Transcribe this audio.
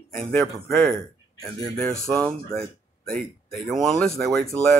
And they're prepared. And then there's some that they don't want to listen. They wait till the last.